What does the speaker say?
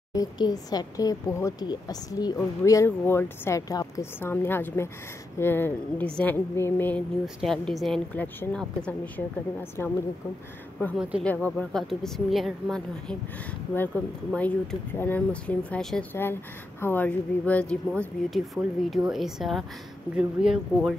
के सेट है, बहुत ही असली और real gold set है आपके सामने। आज मैं डिज़ाइन वे में new style design collection आपके सामने शेयर कर रही हूँ। अस्सलाम वालेकुम रहमतुल्लाहि व बरकातुहू। बिस्मिल्लाहिर्रहमानिर्रहीम। Welcome to my YouTube channel Muslim Fashion Style. How are you viewers? The most beautiful video is a real gold।